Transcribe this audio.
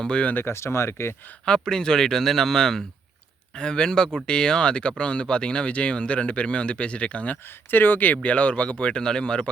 ரொம்பவே வந்து கஷ்டமாக இருக்குது அப்படின்னு சொல்லிட்டு வந்து நம்ம வெண்பா குட்டியும் அதுக்கப்புறம் வந்து பார்த்திங்கன்னா விஜயும் வந்து ரெண்டு பேருமே வந்து பேசிகிட்டு இருக்காங்க. சரி ஓகே, இப்படியெல்லாம் ஒரு பக்கம் போயிட்டு இருந்தாலும்.